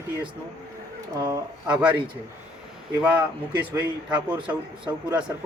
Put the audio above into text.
ટીએસનું આભારી છે. એવા મુકેશભાઈ ઠાકોર, સૌપુરા સરપંચ.